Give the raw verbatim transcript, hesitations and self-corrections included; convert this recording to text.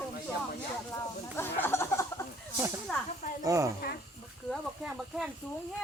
เออ บักเขือบักแข้งบักแข้งสูงแฮ